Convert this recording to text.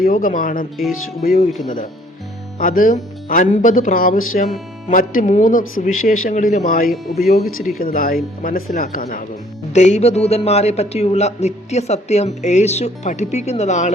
പ്രയോഗമാണ് യേശു ഉപയോഗിക്കുന്നത്. അത് 50 പ്രാവശ്യം മറ്റ് 3 സുവിശേഷങ്ങളിലുമായി ഉപയോഗിച്ചിരിക്കുന്നതായി മനസ്സിലാക്കാനാകും. ദൈവദൂതന്മാരെ പറ്റിയുള്ള നിത്യസത്യം യേശു പഠിപ്പിക്കുന്നതാണ്.